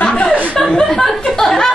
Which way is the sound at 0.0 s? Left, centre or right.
Left.